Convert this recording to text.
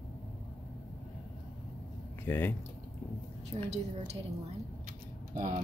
Okay. Do you want to do the rotating line?